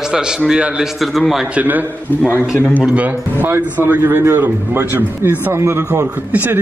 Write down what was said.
Arkadaşlar şimdi yerleştirdim mankeni. Mankenim burada. Haydi sana güveniyorum bacım. İnsanları korkut. İçeri.